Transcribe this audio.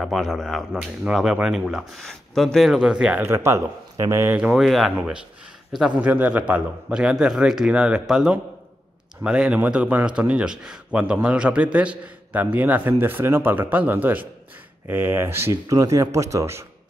La pongas al ordenador, no sé, no las voy a poner en ningún lado. Entonces, lo que decía, el respaldo, que me voy a las nubes. Esta función del respaldo, básicamente es reclinar el respaldo, ¿vale? En el momento que pones los tornillos, cuanto más los aprietes, también hacen de freno para el respaldo. Entonces, si tú no tienes puestos